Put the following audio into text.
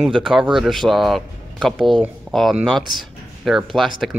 Move the cover. There's a couple nuts. They're plastic.